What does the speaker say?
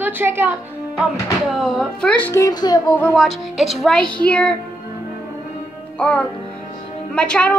Go check out the first gameplay of Overwatch. It's right here. Or my channel.